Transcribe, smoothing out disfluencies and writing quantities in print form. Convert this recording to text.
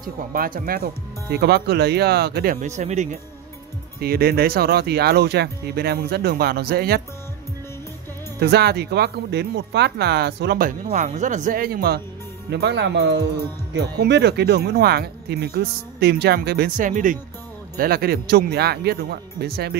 Chỉ khoảng 300 m thôi. Thì các bác cứ lấy cái điểm bến xe Mỹ Đình ấy, thì đến đấy sau đó thì alo cho em, thì bên em hướng dẫn đường vào nó dễ nhất. Thực ra thì các bác cứ đến một phát là số 57 Nguyễn Hoàng nó rất là dễ, nhưng mà nếu bác nào mà kiểu không biết được cái đường Nguyễn Hoàng ấy, thì mình cứ tìm cho em cái bến xe Mỹ Đình. Đấy là cái điểm chung thì ai cũng biết đúng không ạ? Bến xe Mỹ Đình.